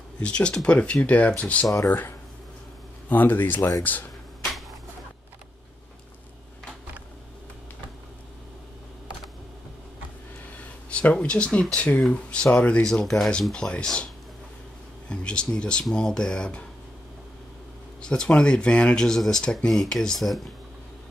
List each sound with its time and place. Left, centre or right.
0.2 s speech: centre
1.7 s speech: left
3.1 s speech: left
4.4 s a sound: centre
10.9 s speech: centre
12.9 s speech: centre
15.0 s speech: centre
18.0 s speech: centre